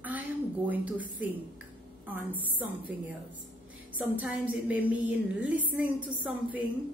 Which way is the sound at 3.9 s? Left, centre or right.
Centre.